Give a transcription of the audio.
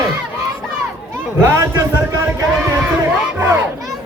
ರಾಜ್ಯ ಸರ್ಕಾರಕ್ಕೆ ಒಂದು ಎಚ್ಚರಿಕೆ.